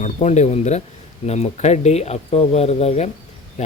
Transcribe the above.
ಮಾಡ್ಕೊಂಡೇವಂದ್ರೆ ನಮ್ಮ ಕಡ್ಡಿ ಅಕ್ಟೋಬರ್ದಾಗ.